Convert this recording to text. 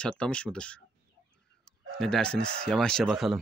Çatlamış mıdır? Ne dersiniz? Yavaşça bakalım.